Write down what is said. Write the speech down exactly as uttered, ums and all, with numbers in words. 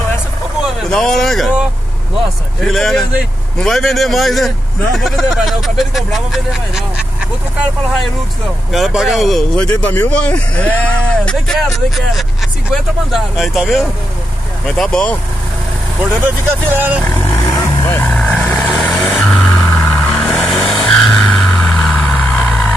Essa ficou boa mesmo. Da hora, né, cara? Ficou. Nossa, filé, né? Hein? Não vai vender mais, né? Não, não vou vender mais não. Acabei de comprar, não vou vender mais não. Vou trocar para o Hilux, não. O cara pagar os oitenta mil, vai. É, nem quero, nem quero. cinquenta mandaram. Aí, tá vendo? Mas tá bom. O importante é ficar filé, né? Vai.